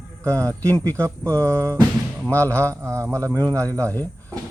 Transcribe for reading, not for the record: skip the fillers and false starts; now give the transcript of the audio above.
3 pickup माल हा आम्हाला मिळून आलेला आहे.